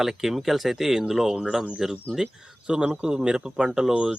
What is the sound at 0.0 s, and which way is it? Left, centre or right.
Speech, centre.